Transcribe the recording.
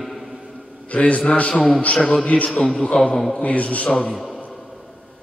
Że jest naszą przewodniczką duchową ku Jezusowi.